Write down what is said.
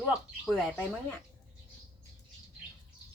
ลวกเปื่อยไปมั้งเนี่ย